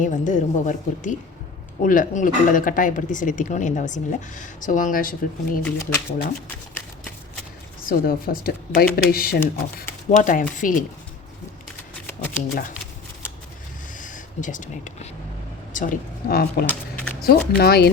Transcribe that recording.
வந்து ரொம்ப வற்புறுத்தி உங்களுக்குள்ள அதை கட்டாயப்படுத்தி செலுத்திக்கணும்னு எந்த அவசியம் இல்லை. ஸோ வாங்க, ஷஃபில் பண்ணி வீடியோக்குள்ளே போகலாம். So the first vibration of what I am feeling, ஓகேங்களா? Just minute, sorry, போகலாம். ஸோ நான்